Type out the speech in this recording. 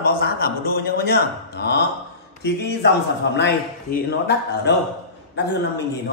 Báo giá cả một đôi nhá các bác nhá. Đó. Thì cái dòng sản phẩm này thì nó đắt ở đâu? Đắt hơn 50.000.